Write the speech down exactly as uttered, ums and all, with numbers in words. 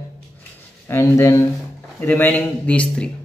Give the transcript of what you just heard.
And then remaining these three.